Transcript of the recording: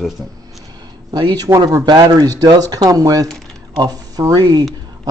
Resistant. Now each one of our batteries does come with a free